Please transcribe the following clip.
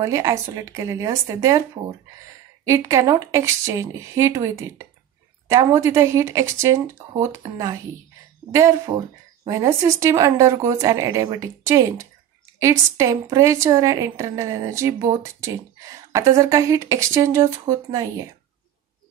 Isolate केलेली असते. Therefore, it cannot exchange heat with it. त्यामुळे तिथे हीट एक्सचेंज होत नाही. Therefore, when a system undergoes an adiabatic change, its temperature and internal energy both change. आता जर का हीट एक्सचेंजच होत नाही आहे.